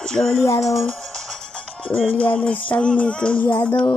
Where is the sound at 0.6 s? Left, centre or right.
Centre.